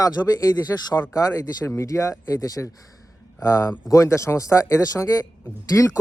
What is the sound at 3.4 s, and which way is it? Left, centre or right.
Speech, left.